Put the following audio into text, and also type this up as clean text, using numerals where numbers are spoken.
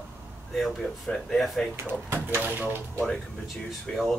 They'll be up for it. The FA Cup, we all know what it can produce. We all